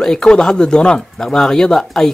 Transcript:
Ay ka wada hadli doonaan dhaqdhaqaaqyada ay.